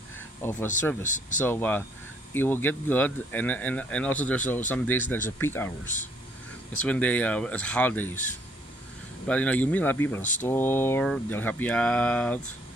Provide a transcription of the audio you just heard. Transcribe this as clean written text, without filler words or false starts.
of a service. So it will get good, and also there's some days there's a peak hours. It's when they it's holidays. But you know, you meet a lot of people in the store. They'll help you out.